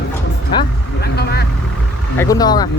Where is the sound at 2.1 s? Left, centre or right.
Centre.